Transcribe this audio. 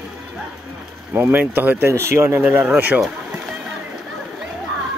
Momentos de tensión en el arroyo.